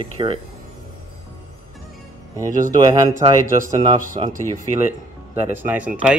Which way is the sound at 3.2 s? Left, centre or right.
Centre.